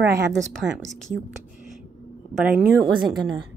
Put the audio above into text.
I had this plant was cute, but I knew it wasn't gonna.